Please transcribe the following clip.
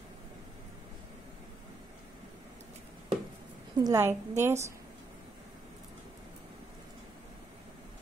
Like this.